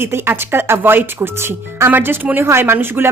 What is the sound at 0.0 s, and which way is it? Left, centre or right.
A woman's voice, right.